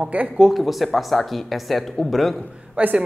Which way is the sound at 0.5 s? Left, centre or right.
Centre.